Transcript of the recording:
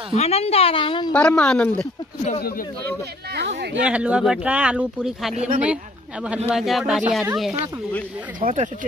आनंद आ रहा, आनंद, परम आनंद। ये हलवा बट रहा है, आलू पूरी खा ली हमने, अब हलवा का बारी आ रही है। बहुत।